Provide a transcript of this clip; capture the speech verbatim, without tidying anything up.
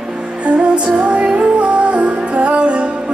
And I'll tell you all about it.